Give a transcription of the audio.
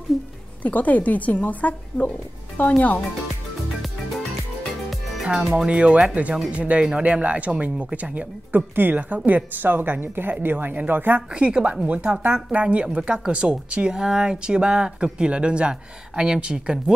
Thì có thể tùy chỉnh màu sắc, độ to nhỏ. HarmonyOS được trang bị trên đây nó đem lại cho mình một cái trải nghiệm cực kỳ là khác biệt so với cả những cái hệ điều hành Android khác. Khi các bạn muốn thao tác đa nhiệm với các cửa sổ chia 2, chia 3 cực kỳ là đơn giản. Anh em chỉ cần vuốt.